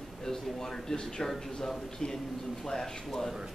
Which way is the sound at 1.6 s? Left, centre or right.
Centre.